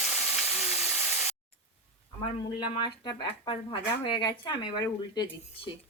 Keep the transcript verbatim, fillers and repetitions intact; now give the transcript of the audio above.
আমার মুল্লা মাছটা এক পাশ ভাজা হয়ে গেছে, আমি এবারে উল্টে দিচ্ছি।